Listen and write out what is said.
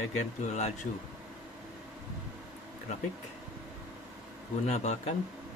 Game tu laju. Grafik guna Vulkan.